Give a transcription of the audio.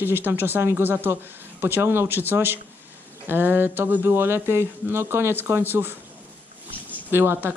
Gdzieś tam czasami go za to pociągnął czy coś, to by było lepiej. No koniec końców była tak.